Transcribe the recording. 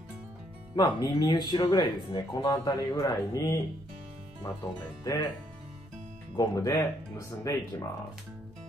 まあ耳後ろぐらいですね。この辺りぐらいにまとめてゴムで結んでいきます。